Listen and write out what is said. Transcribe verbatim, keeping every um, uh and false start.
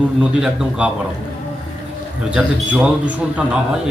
নদীর একদম গা বরাবর, যাতে জল দূষণটা না হয়।